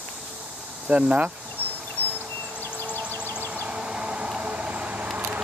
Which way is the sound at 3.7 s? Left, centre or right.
Centre.